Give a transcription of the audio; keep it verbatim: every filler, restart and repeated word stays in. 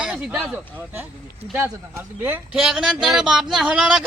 સીધા છો, સીધા છો તમે. બે ઠેકણા તારા બાપના હલાડા.